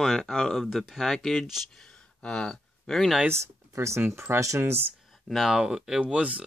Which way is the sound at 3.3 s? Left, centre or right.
Right.